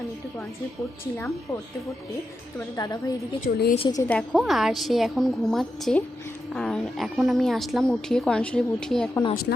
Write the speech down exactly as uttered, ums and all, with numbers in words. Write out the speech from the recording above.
আমি একটু কোরআন শরীফ পড়ছিলাম, পড়তে পড়তে তোমাদের দাদাভাই এদিকে চলে এসেছে দেখো, আর সে এখন ঘুমাচ্ছে। আর এখন আমি আসলাম উঠিয়ে, কোরআন শরীফ উঠিয়ে এখন আসলাম।